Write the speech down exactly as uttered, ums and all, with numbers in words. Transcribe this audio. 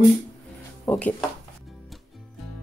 Oui. Ok.